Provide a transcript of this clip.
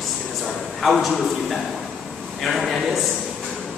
In this argument? How would you refute that point? Anyone have any ideas?